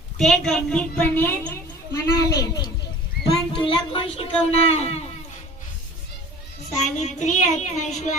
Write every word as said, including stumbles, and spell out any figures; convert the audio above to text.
ते गंभीरपणे म्हणाले, पण तुला कोण शिकवणार? सावित्री आत्मविश्वास.